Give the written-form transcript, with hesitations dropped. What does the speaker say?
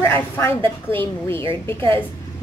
I find that claim weird because